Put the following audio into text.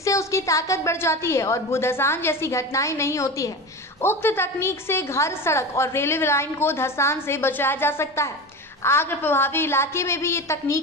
इससे उसकी ताकत बढ़ जाती है और भूधसान जैसी घटनाएं नहीं होती है। उक्त तकनीक से घर, सड़क और रेलवे लाइन को धसान से बचाया जा सकता है। आग प्रभावी इलाके में भी ये तकनीक।